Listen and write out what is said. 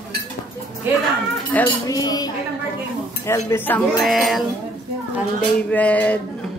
Kailan? LV, Kailan birthday mo? LV Samuel, and David.